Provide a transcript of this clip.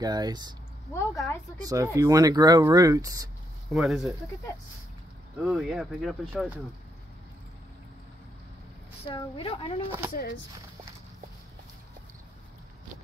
Guys. Whoa, guys, look at this. So if you want to grow roots, what is it? Look at this. Oh, yeah, pick it up and show it to them. So I don't know what this is.